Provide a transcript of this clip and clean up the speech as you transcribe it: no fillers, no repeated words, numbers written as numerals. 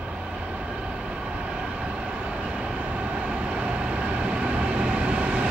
(no speech)